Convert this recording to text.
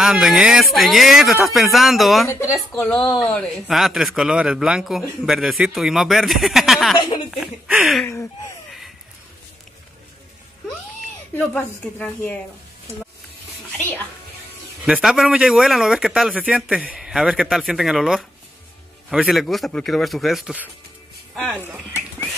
En esto estás pensando, ¿eh? Tiene tres colores. Ah, tres colores, blanco, verdecito y más verde. Los vasos que trajeron. María. Destapen mucha y huélanlo, a ver qué tal se siente. A ver qué tal sienten el olor. A ver si les gusta, porque quiero ver sus gestos. Ah, no.